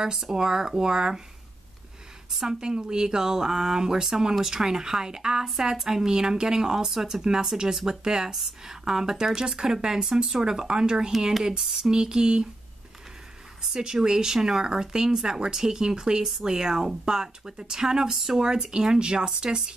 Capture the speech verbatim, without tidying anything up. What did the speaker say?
Or, or something legal, um, where someone was trying to hide assets. I mean, I'm getting all sorts of messages with this, um, but there just could have been some sort of underhanded, sneaky situation or, or things that were taking place, Leo. But with the Ten of Swords and Justice